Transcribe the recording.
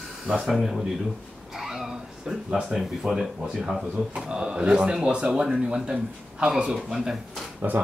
Last time, what did you do? Sorry? Last time before that, was it half also? Last time was one only, one time. Half also, one time. Last time.